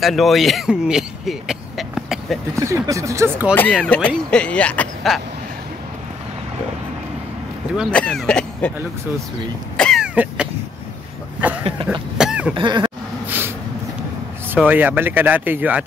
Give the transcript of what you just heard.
Annoying me. Did you just call me annoying? Yeah. Do I look annoying? I look so sweet. So yeah, balikan natin yung